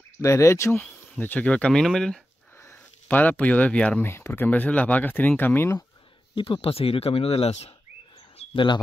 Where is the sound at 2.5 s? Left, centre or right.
Left; by 4.0 s centre.